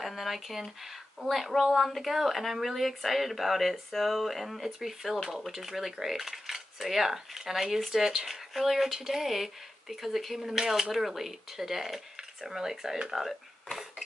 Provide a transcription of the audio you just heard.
And then I can lint roll on the go, and I'm really excited about it. So, and it's refillable, which is really great. So yeah, and I used it earlier today because it came in the mail literally today. So I'm really excited about it.